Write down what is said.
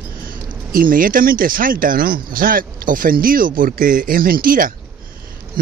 Inmediatamente salta, ¿no? O sea, ofendido porque es mentira.